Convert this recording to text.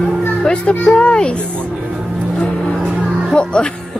Where's the price? Oh.